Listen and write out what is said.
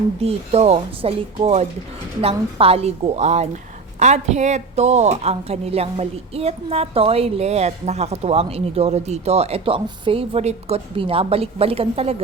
Dito sa likod ng paliguan. At heto ang kanilang maliit na toilet. Nakakatuwa ang inidoro dito. Ito ang favorite ko at binabalik-balikan talaga.